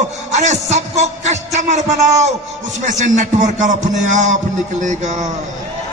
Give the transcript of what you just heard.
अरे सबको कस्टमर बनाओ, उसमें से नेटवर्कर अपने आप निकलेगा।